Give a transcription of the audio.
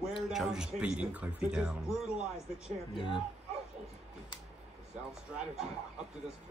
Joe just beating Kofi down. Yeah. Sound strategy up to this.